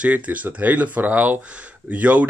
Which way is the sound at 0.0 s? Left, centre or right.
Right.